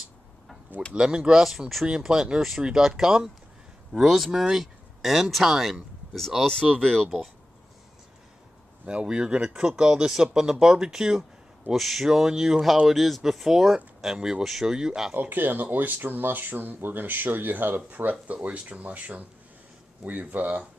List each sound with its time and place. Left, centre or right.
0.9 s speech: centre
1.9 s speech: centre
6.4 s speech: centre
8.8 s speech: centre
14.4 s speech: centre
15.1 s speech: right